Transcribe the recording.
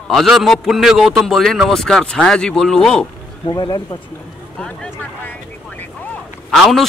हजुर, म पुण्य गौतम बोलेँ। नमस्कार, छायाजी बोल्नु हो? मोबाइल अलिक पछि। आउनुहोस्।